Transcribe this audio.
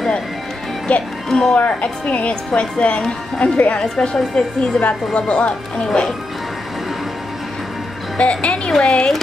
To get more experience points than Umbreon, especially since he's about to level up anyway. But anyway,